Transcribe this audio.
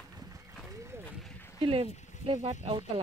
ที่เรวัตเอาตลาด